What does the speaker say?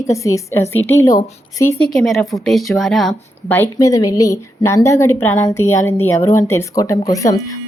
ఇక సిటీలో CC camera footage ద్వారా బైక్ మీద వెళ్ళి నందాగడి ప్రాణాలు తీయాలింది ఎవరు అని తెలుసుకోవటం కోసం.